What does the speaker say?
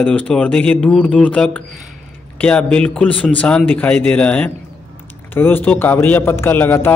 दोस्तों। और देखिए दूर दूर तक क्या बिल्कुल सुनसान दिखाई दे रहा है। तो दोस्तों कांवरिया पथ का लगातार।